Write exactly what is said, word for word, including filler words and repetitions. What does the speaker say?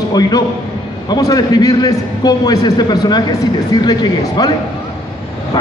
Hoy no. Vamos a describirles cómo es este personaje sin decirle quién es, ¿vale?